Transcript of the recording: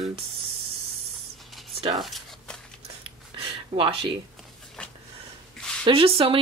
Stuff. Washi. There's just so many.